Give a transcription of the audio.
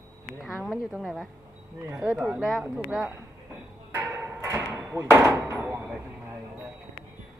ถังมันอยู่ตรงไหนวะ นี่ไง เออ ถูกแล้ว ถูกแล้ว อุ้ยวางไปข้างในแล้ว